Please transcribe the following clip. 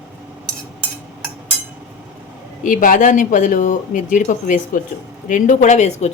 ఈ బాదాన్ని బదులు మీరు జీడిపప్పు వేసుకోవచ్చు, రెండు కూడా వేసుకోవచ్చు.